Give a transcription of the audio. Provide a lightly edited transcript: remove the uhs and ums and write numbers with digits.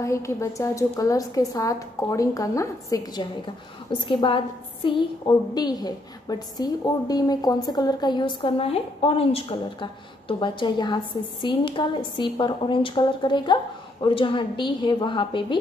है कि बच्चा जो कलर्स के साथ कोडिंग करना सीख जाएगा। उसके बाद सी और डी है, बट सी और डी में कौन से कलर का यूज़ करना है, ऑरेंज कलर का। तो बच्चा यहाँ से सी निकाले, सी पर ऑरेंज कलर करेगा और जहाँ डी है वहाँ पे भी।